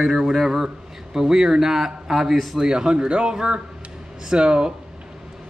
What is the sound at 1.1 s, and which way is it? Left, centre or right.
A man's voice, centre.